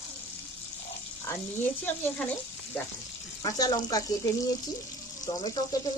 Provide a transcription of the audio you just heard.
আর নিয়েছি আমি এখানে দেখো কাঁচা লঙ্কা কেটে নিয়েছি, টমেটো কেটে।